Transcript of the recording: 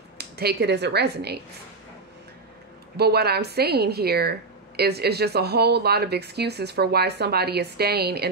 Take it as it resonates. But what I'm saying here is just a whole lot of excuses for why somebody is staying in